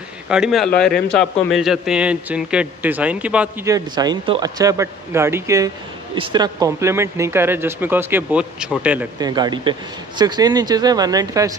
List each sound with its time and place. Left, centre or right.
0.3 s a man's voice: centre